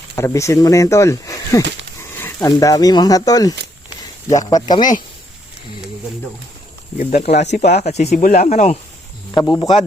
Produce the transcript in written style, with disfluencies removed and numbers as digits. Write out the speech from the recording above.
Harvestin mo na yun, tol. Ang dami mga tol. Jackpot kami. Ang ganda oh. Gandang klase pa, kasisibol lang ano. Kabubukad.